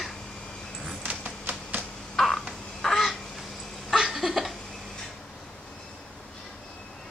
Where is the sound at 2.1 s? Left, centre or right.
Centre.